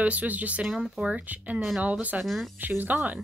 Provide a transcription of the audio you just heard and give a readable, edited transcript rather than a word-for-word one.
Ghost was just sitting on the porch, and then all of a sudden she was gone.